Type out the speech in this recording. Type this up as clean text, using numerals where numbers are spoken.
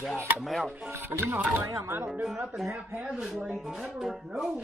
Out the mount. Well, you know how I am. I don't do nothing haphazardly. Never. No.